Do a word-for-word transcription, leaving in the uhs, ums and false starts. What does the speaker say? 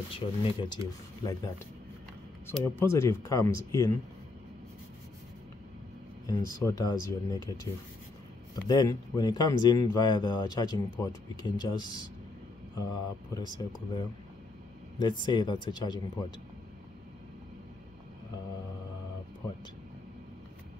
Your negative like that. So your positive comes in and so does your negative. But then when it comes in via the charging port, we can just uh, put a circle there. Let's say that's a charging port. Uh, port.